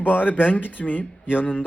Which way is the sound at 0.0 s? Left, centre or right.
Left.